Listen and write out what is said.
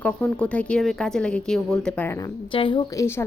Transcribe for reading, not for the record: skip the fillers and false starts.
কখন কোথায় কীভাবে কাজে লাগে কেউ বলতে পারে না। যাই হোক, এই।